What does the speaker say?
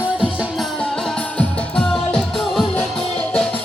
করিস না, পাল তুলে দে।